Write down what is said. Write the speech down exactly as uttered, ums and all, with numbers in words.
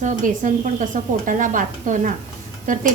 बेसन पण कसं पोटाला बाधतं ना, तर ते.